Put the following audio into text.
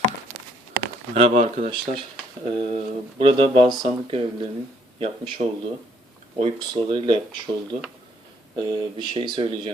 Merhaba arkadaşlar. Burada bazı sandık görevlilerinin yapmış olduğu, oy pusulalarıyla yapmış olduğu bir şey söyleyeceğim.